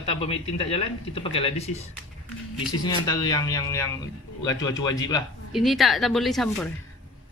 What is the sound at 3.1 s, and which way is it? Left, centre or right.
Speech, centre.